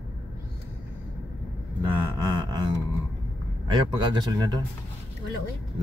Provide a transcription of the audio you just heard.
Na ang ayaw pag-agasolina doon. Wala eh.